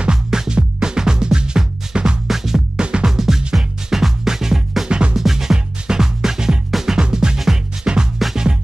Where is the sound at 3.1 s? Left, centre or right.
Centre.